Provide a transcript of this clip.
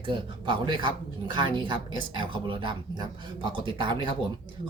เกอร์ฝากไว้ด้วยครับถึงค่ายนี้ครับ SL c a r b o r d u m นะครับฝากกดติดตามด้วยครับผม